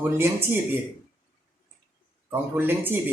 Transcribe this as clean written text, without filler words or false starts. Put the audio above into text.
ทุนเลี้ยงชีพอีก กองทุนเลี้ยงชีพ